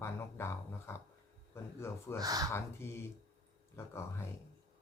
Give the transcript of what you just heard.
บ้านนอกดาวนะครับเพิ่นเอื้อเฟื้อสถานที่ แล้วก็ให้